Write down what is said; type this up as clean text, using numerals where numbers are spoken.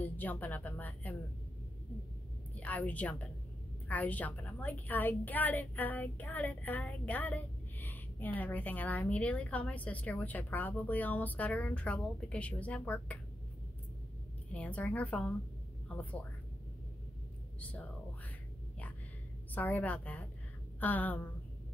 Jumping up and I was jumping. I'm like, I got it, I got it, I got it, and everything. And I immediately called my sister, which I probably almost got her in trouble because she was at work and answering her phone on the floor. So, yeah, sorry about that.